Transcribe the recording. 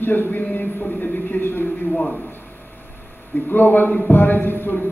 Teachers we need for the education we want. The global imperative to.